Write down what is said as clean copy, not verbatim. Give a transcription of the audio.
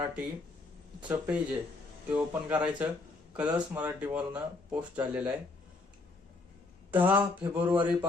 मराठीचं पेज आहे, ते ओपन करायचं. कलर्स मराठीवरनं पोस्ट झालेलं आहे. 10 फेब्रुवारी.